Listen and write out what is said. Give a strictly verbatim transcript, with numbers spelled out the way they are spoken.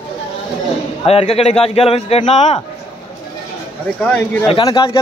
अरे हरका केड़े गाछ गल करना। अरे कहाँ है? अरे गाछ।